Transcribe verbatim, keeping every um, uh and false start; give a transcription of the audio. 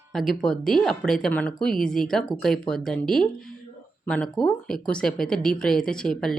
మగ్గిపోద్ది. అప్పుడైతే మనకు ఈజీగా కుక్ అయిపోద్దండి. మనకు ఎక్కువసేపు అయితే డీప్ ఫ్రై అయితే చేయపల్లి.